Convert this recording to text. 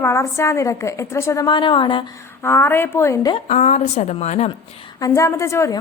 വളർച്ചാ നിരക്ക് എത്ര ശതമാനമാണ്? 6.6%. അഞ്ചാമത്തെ ചോദ്യം.